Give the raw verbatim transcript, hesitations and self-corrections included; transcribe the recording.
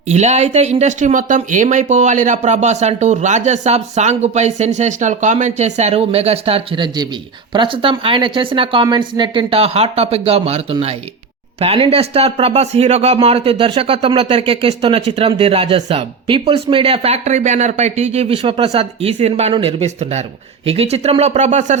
ఇలా అయితే ఇండస్ట్రీ మొత్తం ఏమైపోవాలిరా ప్రభాస్ అంటూ రాజాసాబ్ సాంగ్ పై సెన్సేషనల్ కామెంట్ చేశారు మెగాస్టార్ చిరంజీవి. ప్రస్తుతం ఆయన చేసిన కామెంట్స్ నెట్టింట హాట్ టాపిక్ గా మారుతున్నాయి. Pan India star Prabhas హీరోగా మారుతి దర్శకత్వంలో తెరకెక్కిస్తున్న చిత్రం the Raja Saab. People's media factory banner pi TG Vishwaprasad ఈ సినిమాను నిర్మిస్తున్నారు. ఇక ఈ చిత్రంలో ప్రభాస్.